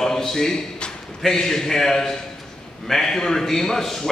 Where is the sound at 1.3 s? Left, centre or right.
Centre.